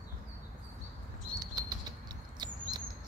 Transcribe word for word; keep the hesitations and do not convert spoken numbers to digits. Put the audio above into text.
(no speech)